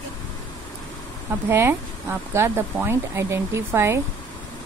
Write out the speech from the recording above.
अब है आपका the point identify.